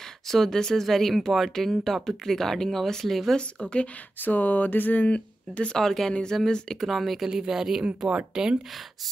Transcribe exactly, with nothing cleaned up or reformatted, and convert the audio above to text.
So this is very important topic regarding our syllabus. Okay, so this is this organism is economically very important.